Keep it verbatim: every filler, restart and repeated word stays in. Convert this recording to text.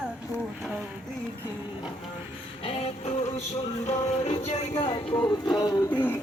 কোথাও দেখি না, এত সুন্দর জায়গা কোথাও দেখি।